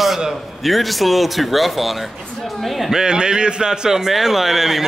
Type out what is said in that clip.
You were just a little too rough on her. Man, maybe it's not so manline anymore.